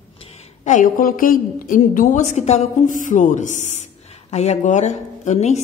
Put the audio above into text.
É, eu coloquei em duas que tava com flores. Aí agora, eu nem